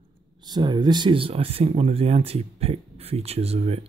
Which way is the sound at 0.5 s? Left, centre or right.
Centre.